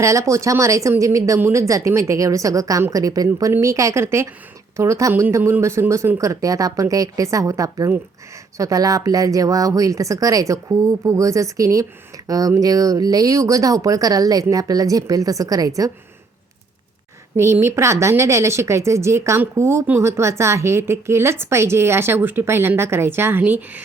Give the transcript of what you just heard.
घराला पोछा मारायचं म्हणजे मी दमूनच जाते माहिती आहे का, एवढं सगळं काम करेपर्यंत. पण मी काय करते, थोडं थांबून थांबून बसून बसून करते. आता आपण काय एकटेच आहोत, आपण स्वतःला आपल्याला जेव्हा होईल तसं करायचं. खूप उगाचच की नाही म्हणजे लई उगं धावपळ करायला जायचं नाही, आपल्याला झेपेल तसं करायचं. नेहमी प्राधान्य द्यायला शिकायचं. जे काम खूप महत्त्वाचं आहे ते केलंच पाहिजे, अशा गोष्टी पहिल्यांदा करायच्या आणि.